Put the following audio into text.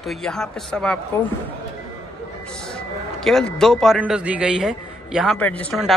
तो यहाँ पे सब आपको केवल 2 पावर विंडोज दी गई है। यहाँ पे एडजस्टमेंट।